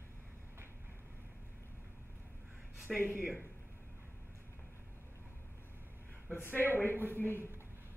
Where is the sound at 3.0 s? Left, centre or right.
Right.